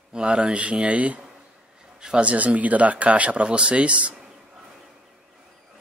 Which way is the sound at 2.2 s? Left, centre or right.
Right.